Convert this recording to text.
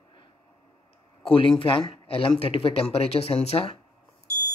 Cooling fan, LM35 temperature sensor.